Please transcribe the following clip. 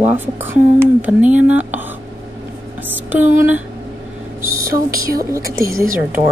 Waffle cone, banana, oh, a spoon. So cute. Look at these. These are adorable.